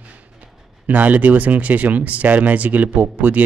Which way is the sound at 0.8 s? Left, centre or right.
Right.